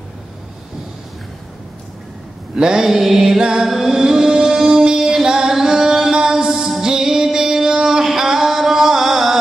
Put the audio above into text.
ليلا من المسجد الحرام.